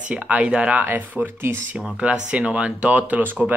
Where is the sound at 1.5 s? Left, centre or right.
Right.